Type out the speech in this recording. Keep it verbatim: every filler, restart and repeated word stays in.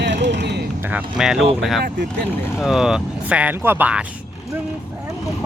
แม่ลูกนี่ นะครับ แม่ลูกนะครับ น่าตื่นเต้นเลย เออแสนกว่าบาท หนึ่งแสนกว่า